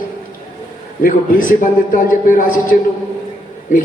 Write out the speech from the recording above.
మీకు బీసీ బంద్ ఇస్తా అని చెప్పి రాసిచ్చిండ్రు. మీకు.